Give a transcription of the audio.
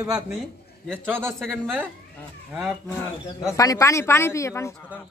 बात नहीं, ये 14 सेकंड में आप पानी पानी पानी पिए, पानी।